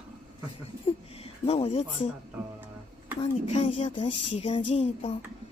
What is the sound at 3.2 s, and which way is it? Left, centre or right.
A woman's voice, left.